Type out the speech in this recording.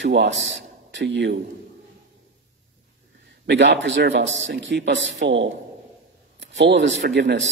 To us, to you. May God preserve us and keep us full, full of his forgiveness.